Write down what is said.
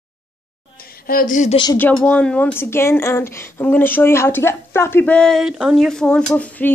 Hello, this is the Shajaa one once again, and I'm going to show you how to get Flappy Bird on your phone for free.